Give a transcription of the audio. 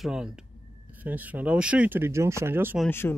Round. Fence round. I will show you to the junction. Just one show.